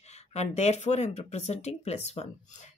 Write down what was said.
And therefore I am representing plus 1.